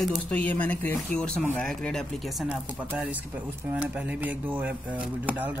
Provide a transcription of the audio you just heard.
दोस्तों ये मैंने क्रेड की ओर से मंगाया, क्रेड एप्लीकेशन है, आपको पता है, उस पर मैंने पहले भी एक दो वीडियो डाल।